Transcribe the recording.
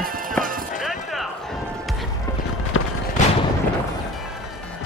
Just 10,000.